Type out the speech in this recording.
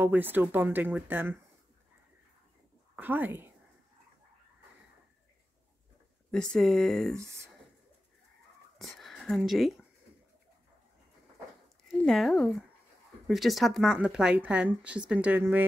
We're still bonding with them. Hi. This is Tanjie. Hello. We've just had them out in the playpen. She's been doing really